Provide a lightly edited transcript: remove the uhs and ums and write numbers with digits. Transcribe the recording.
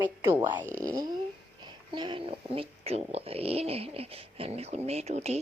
ไม่สวย หน้าหนูไม่สวยเนี่ยหันมาคุณแม่ดูดิ